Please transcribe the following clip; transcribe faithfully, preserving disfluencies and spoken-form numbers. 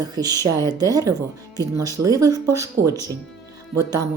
Захищає дерево від можливих пошкоджень, бо там.